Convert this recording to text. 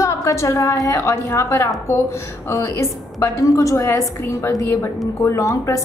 आपका चल रहा है और यहाँ पर आपको इस बटन को जो है स्क्रीन पर दिए बटन को लॉन्ग प्रेस।